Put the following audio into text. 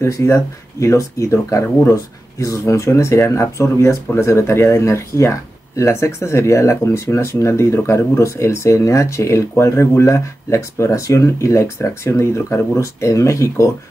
Electricidad y los hidrocarburos, y sus funciones serían absorbidas por la Secretaría de Energía. La sexta sería la Comisión Nacional de Hidrocarburos, el CNH, el cual regula la exploración y la extracción de hidrocarburos en México.